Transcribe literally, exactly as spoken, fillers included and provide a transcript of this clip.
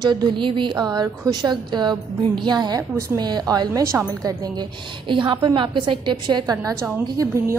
जो धुली हुई और खुशक भिंडियाँ हैं उसमें ऑयल में शामिल कर देंगे। यहाँ पर मैं आपके साथ एक टिप शेयर करना चाहूँगी कि भिंडियों।